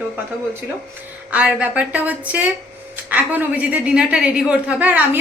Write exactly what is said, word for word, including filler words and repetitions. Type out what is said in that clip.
কথা বলছিল। আর ব্যাপারটা হচ্ছে এখন অভিজিতের ডিনারটা রেডি করতে হবে, আর আমি।